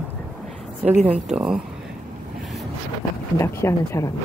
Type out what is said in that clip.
여기는 또 낚시하는 사람.